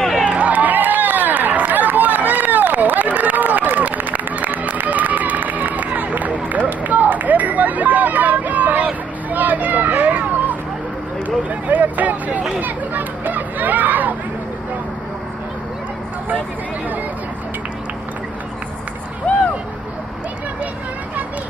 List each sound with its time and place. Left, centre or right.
0.4 s run: right
6.8 s hubbub: right
9.3 s a sound: right
11.2 s chatter: right
19.2 s vehicle: left